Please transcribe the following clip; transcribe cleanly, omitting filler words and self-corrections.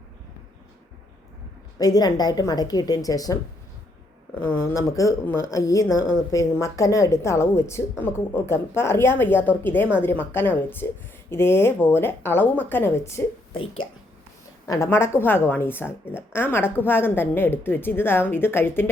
അപ്പോൾ ഇത് രണ്ടായിട്ട് മടക്കിയിട്ടതിന് ശേഷം നമുക്ക് ഈ മക്കന എടുത്ത് അളവ് വെച്ച് നമുക്ക് കൊടുക്കാം. ഇപ്പം അറിയാൻ വയ്യാത്തവർക്ക് ഇതേമാതിരി മക്കന വെച്ച് ഇതേപോലെ അളവ് മക്കന വെച്ച് തയ്ക്കാം. വേണ്ട, മടക്ക് ഭാഗമാണ് ഈ ഇത്. ആ മടക്ക് ഭാഗം തന്നെ എടുത്ത് വെച്ച് ഇത് കഴുത്തിന്റെ.